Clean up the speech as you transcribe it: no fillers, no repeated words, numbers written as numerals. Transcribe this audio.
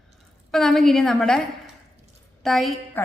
അപ്പോൾ നമുക്കിനി നമ്മുടെ തൈ.